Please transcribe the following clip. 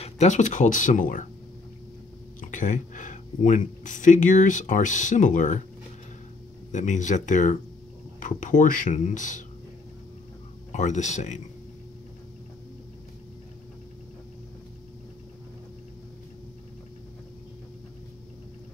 That's what's called similar. Okay? When figures are similar, that means that their proportions are the same.